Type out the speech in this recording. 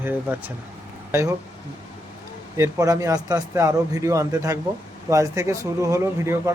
ভেবে পাচ্ছে না। যাই হোক, এরপর আমি আস্তে আস্তে আরও ভিডিও আনতে থাকবো। তো আজ থেকে শুরু হলো ভিডিও করা।